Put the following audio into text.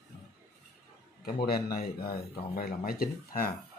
Cái model này đây, còn đây là máy chính ha.